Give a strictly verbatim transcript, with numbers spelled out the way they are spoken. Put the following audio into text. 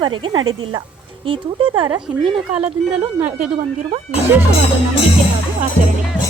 ವರೆಗೆ ನಡೆದಿಲ್ಲ. ಈ ತೂಟೆದಾರ ಹಿಂದಿನ ಕಾಲದಿಂದಲೂ ನಡೆದು ಬಂದಿರುವ ವಿಶೇಷವಾದ ನಂಬಿಕೆ ಹಾಗೂ ಆಚರಣೆ.